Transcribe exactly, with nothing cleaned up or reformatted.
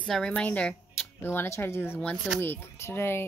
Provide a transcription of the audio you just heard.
This is our reminder. We want to try to do this once a week. Today.